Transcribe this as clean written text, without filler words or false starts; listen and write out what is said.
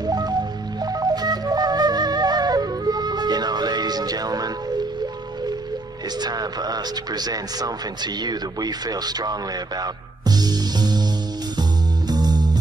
You know, ladies and gentlemen, it's time for us to present something to you that we feel strongly about.